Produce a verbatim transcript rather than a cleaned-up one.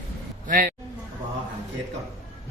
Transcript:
ให้ พอหาเคสก่อน